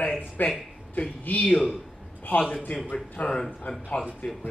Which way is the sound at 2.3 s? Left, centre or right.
Left.